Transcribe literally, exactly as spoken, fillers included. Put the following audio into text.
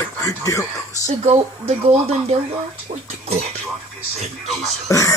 Dildos. The go the golden dildo? The golden Vin Diesel.